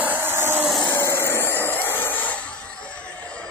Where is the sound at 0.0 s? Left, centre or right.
Right.